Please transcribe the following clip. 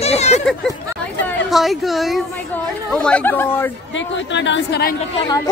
Hi guys, oh my God, देखो इतना dance करा, इनका क्या हाल।